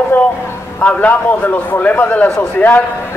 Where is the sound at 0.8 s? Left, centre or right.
Left.